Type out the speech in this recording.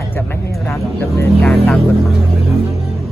จะไม่ให้รัฐดำเนินการตามกฎหมาย